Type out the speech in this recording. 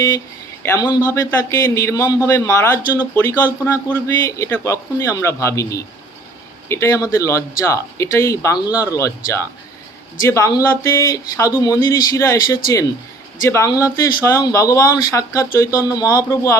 এমনভাবে তাকে নির্মমভাবে মারার জন্য পরিকল্পনা করবে, এটা কখনোই আমরা ভাবিনি। এটাই আমাদের লজ্জা, এটাই বাংলার লজ্জা। যে বাংলাতে সাধু মনি ঋষিরা এসেছেন, যে বাংলাতে স্বয়ং ভগবান সাক্ষাৎ চৈতন্য মহাপ্রভু।